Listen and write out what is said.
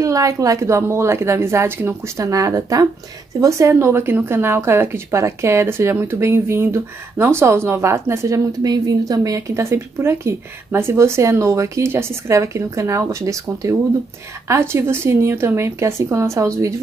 Like, o like do amor, o like da amizade, que não custa nada, tá? Se você é novo aqui no canal, caiu aqui de paraquedas, seja muito bem-vindo. Não só os novatos, né? Seja muito bem-vindo também a quem tá sempre por aqui. Mas se você é novo aqui, já se inscreve aqui no canal, gosta desse conteúdo. Ativa o sininho também, porque assim que eu lançar os vídeos,